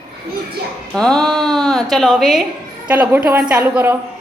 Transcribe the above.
હા, ચલો હવે ચલો ગોઠવવાનું ચાલુ કરો.